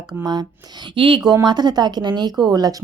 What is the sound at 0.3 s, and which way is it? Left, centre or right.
A woman's voice, right.